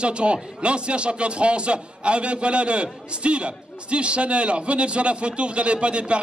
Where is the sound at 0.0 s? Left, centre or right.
Right.